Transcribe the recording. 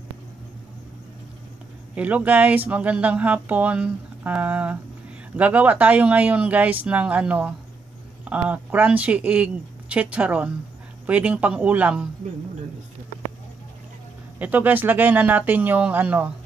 Hello guys, magandang hapon. Gagawa tayo ngayon guys ng crunchy egg chicharon. Pwedeng pang-ulam. Ito guys, lagay na natin yung